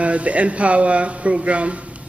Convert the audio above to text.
The N-Power program.